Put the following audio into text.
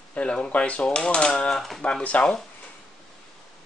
Đây là con quay số 36.